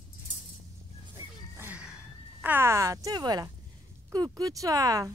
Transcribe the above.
Ah, te voilà. Coucou toi.